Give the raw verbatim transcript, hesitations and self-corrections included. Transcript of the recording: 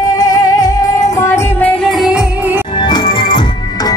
મારી મેલડી.